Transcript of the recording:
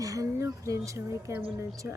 Hello friend, সবাই কেমন আছো?